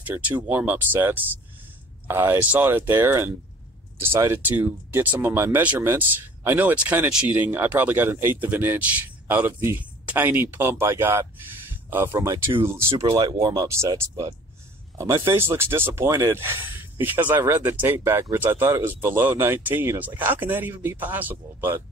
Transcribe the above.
After two warm-up sets, I saw it there and decided to get some of my measurements. I know it's kind of cheating. I probably got an eighth of an inch out of the tiny pump I got from my two super light warm-up sets, but my face looks disappointed because I read the tape backwards. I thought it was below 19. I was like, how can that even be possible? But